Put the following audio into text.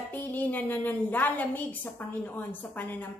Tili na nananlalamig sa Panginoon sa pananampalataya.